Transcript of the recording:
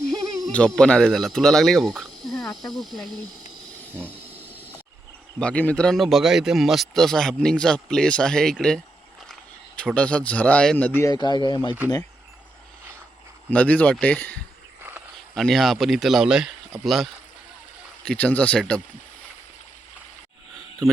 झोप पण आले त्याला. तुला लागली का भूक? आता भूक लागली. बाकी मित्रांनो, बघा, इथे मस्त असा हॅपनिंगचा प्लेस आहे. इकडे छोटासा झरा आहे, नदी आहे, काय काय माहिती नाही, नदीच वाटते. आणि हा आपण इथे लावलाय आपला किचनचा सेटअप.